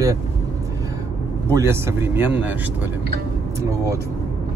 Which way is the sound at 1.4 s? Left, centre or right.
Centre.